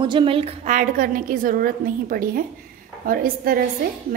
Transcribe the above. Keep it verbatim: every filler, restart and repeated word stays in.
मुझे milk add करने की ज़रूरत नहीं पड़ी है। और इस तरह से।